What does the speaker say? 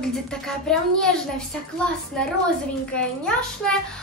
Выглядит такая прям нежная, вся классная, розовенькая, няшная.